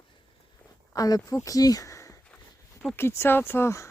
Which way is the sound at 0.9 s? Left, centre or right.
Left.